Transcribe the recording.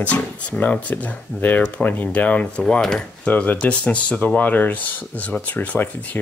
It's mounted there, pointing down at the water. So the distance to the water is what's reflected here.